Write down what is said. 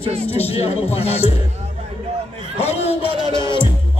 Tushy up on a bed. How better than we?